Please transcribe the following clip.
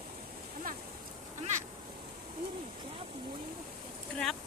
Ama, ama. Iri grab. Grab.